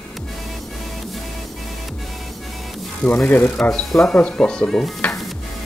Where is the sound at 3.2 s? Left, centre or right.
Left.